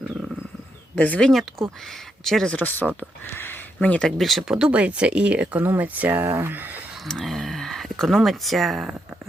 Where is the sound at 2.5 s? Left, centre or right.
Left.